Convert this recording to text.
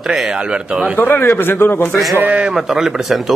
Tres, Alberto. Matorrali le presentó uno con tres. Sí, Matorrali presentó.